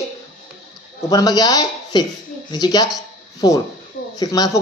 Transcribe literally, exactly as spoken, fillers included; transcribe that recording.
ऊपर नंबर क्या है? सिक्स, नीचे क्या है? Four. Six minus four.